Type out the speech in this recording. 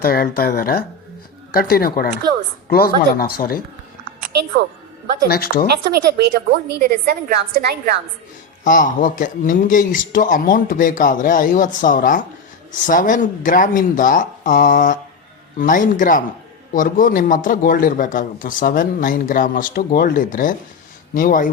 ಹೇಳ್ತಾ ಇದ್ದಾರೆ. ಕಂಟಿನ್ಯೂ ಕೊಡೋಣ. Close. Button. Close ಮಾಡೋಣ, ಸಾರಿ. Info. Button. Next. Estimated weight of gold needed is 7 grams to 9 grams. ಹಾಂ, okay. ನಿಮಗೆ ಇಷ್ಟು ಅಮೌಂಟ್ ಬೇಕಾದರೆ 50,000, 7 ಗ್ರಾಮಿಂದ 9 ಗ್ರಾಮ್ವರೆಗೂ ನಿಮ್ಮ ಹತ್ರ ಗೋಲ್ಡ್ ಇರಬೇಕಾಗುತ್ತೆ. 7-9 ಗ್ರಾಮ್ ಅಷ್ಟು ಗೋಲ್ಡ್ ಇದ್ದರೆ ನೀವು.